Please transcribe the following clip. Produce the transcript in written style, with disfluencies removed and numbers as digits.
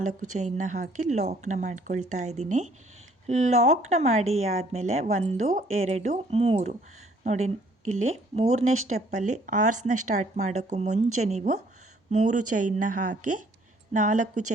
4 ಚೈನ್ನ ಹಾಕಿ ಲಾಕ್ನ ಮಾಡ್ಕೊಳ್ತಾ ಇದ್ದೀನಿ. ಲಾಕ್ನ ಮಾಡಿ ಆದಮೇಲೆ 1 2 3 ನೋಡಿ, ಇಲ್ಲಿ ಮೂರನೇ ಸ್ಟೆಪ್ಪಲ್ಲಿ ಆರ್ಸ್ನ ಸ್ಟಾರ್ಟ್ ಮಾಡೋಕ್ಕೂ ಮುಂಚೆ ನೀವು 3 ಚೈನ್ನ ಹಾಕಿ 4.